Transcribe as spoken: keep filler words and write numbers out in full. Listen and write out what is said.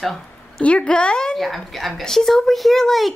You're good? Yeah, I'm, I'm good. She's over here like,